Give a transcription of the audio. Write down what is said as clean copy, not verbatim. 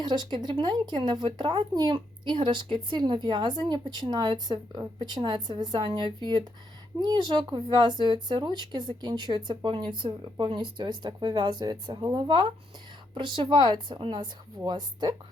Іграшки дрібненькі, невитратні, іграшки цільно в'язані, починається в'язання від ніжок, вв'язуються ручки, закінчується повністю ось так вив'язується голова, прошивається у нас хвостик.